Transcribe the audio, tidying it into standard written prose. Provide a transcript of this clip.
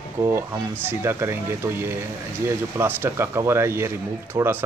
को हम सीधा करेंगे तो ये जो प्लास्टिक का कवर है ये रिमूव थोड़ा सा।